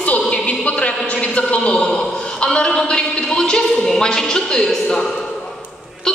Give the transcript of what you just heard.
Від потреби чи від запланованого, а на ремонт доріг в Підволочиському майже 400. То